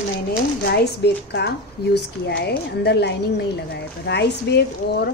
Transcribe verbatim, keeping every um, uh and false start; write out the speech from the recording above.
मैंने rice bag का use किया है, अंदर लाइनिंग नहीं लगाया। तो राइस बैग और।